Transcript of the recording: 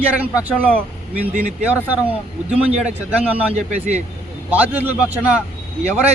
జరగని పక్షంలో మేము దీన్ని తీవ్రతరం ఉద్యమం చేయడానికి సిద్ధంగా ఉన్నామని చెప్పేసి బాధితుల పక్షాన ఎవరైతే.